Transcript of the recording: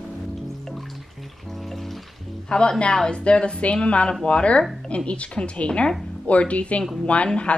How about now? Is there the same amount of water in each container? Or do you think one has